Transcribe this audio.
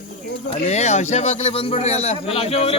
ಅಲ್ಲಿ ಅವಶ್ಯ ಬಾಕ್ಲಿ ಬಂದ್ಬಿಡ್ರಿ ಎಲ್ಲ.